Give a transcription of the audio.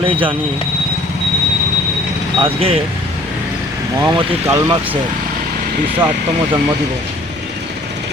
জানি আজকে মহামতি কার্ল মার্কসের 208তম জন্মদিবস।